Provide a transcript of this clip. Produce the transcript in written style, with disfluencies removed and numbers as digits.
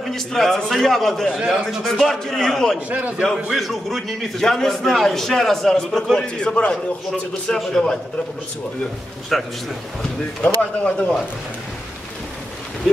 Адміністрації, заява де? З партії регіонів. Я вийшов в грудні місяці. Я не знаю, ще раз зараз про хлопців. Забирайте його, хлопці, до себе, давайте, треба працювати. Так, пішли. Давай, давай, давай.